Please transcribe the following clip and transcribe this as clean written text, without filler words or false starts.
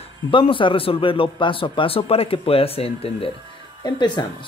Vamos a resolverlo paso a paso para que puedas entender. Empezamos.